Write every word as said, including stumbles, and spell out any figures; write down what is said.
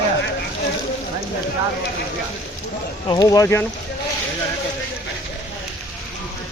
આ શું ભાવ છે આનો?